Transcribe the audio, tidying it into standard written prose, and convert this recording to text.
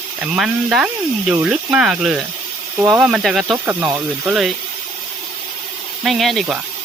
แต่มันดันอยู่ลึกมากเลย กลัวว่ามันจะกระทบกับหน่ออื่นก็เลย ไม่แงะดีกว่า